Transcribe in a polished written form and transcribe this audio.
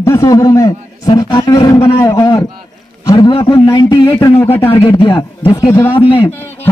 10 ओवरों में 97 रन बनाए और हरदुआ को 98 रनों का टारगेट दिया, जिसके जवाब में।